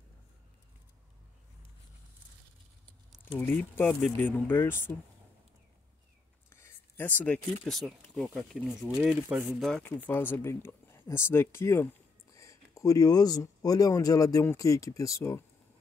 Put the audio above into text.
Tulipa, bebê no berço. Essa daqui, pessoal, vou colocar aqui no joelho para ajudar, que o vaso é bem grande. Essa daqui, ó, curioso, olha onde ela deu um cake, pessoal.